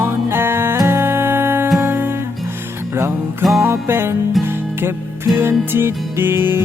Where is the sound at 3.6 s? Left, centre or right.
Right.